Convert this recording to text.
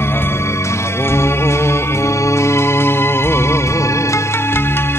顔。